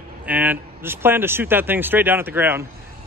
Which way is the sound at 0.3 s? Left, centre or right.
Centre.